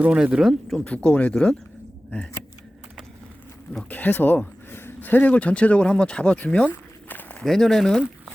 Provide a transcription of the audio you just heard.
이런 애들은 좀 두꺼운 애들은 이렇게 해서 세력을 전체적으로 한번 잡아주면 내년에는.